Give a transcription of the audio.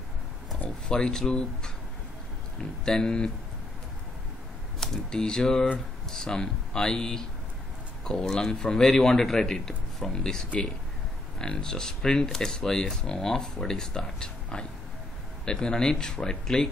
For each loop, and then integer sum I colon, from where you want to iterate it, from this A, and just print syso of what is that I. Let me run it. Right click.